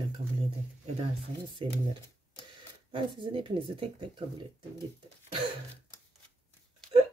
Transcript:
Kabul edin. Ederseniz sevinirim. Ben sizin hepinizi tek tek kabul ettim. Gitti.